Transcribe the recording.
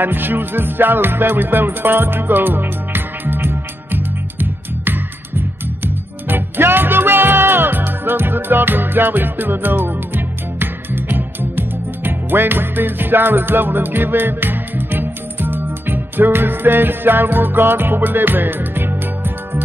And Tuesday's child is very, very far to go. Gather round, sons and daughters, Yahweh still know. Wednesday's child is love and giving. Thursday's child work hard for a living.